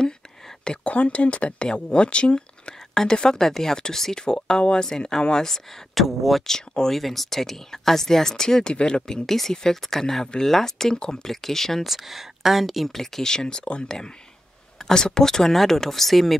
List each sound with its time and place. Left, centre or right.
0.7 s speech: left
2.9 s a sound: centre
3.2 s speech: centre
5.9 s speech: centre
6.4 s speech: centre
6.9 s speech: centre
8.7 s speech: left
11.8 s speech: centre